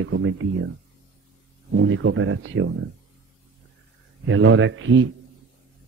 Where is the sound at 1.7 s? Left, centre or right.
Right.